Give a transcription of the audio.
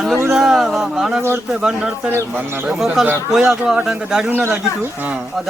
బండ్లు కూడా వాన కొడితే బండి నడతలేవు. ఒక్కొక్కరు పోయాక ఆటంక దడి ఉన్నది అగిటు. ఆ.